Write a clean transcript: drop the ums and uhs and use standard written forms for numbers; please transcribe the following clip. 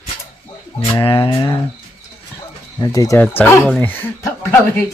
Nè. Nó chỉ cho chữ luôn đi.